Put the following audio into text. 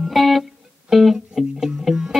(no speech)